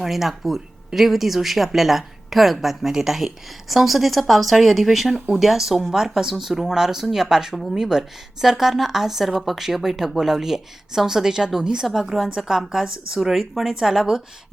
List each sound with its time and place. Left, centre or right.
0.0 s speech: centre